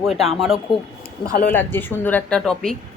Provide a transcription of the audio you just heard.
এটা আমারও খুব ভালো লাগছে, সুন্দর একটা টপিক।